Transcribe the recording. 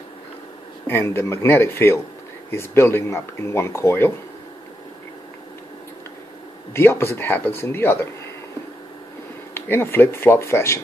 and the magnetic field is building up in one coil, the opposite happens in the other, in a flip-flop fashion.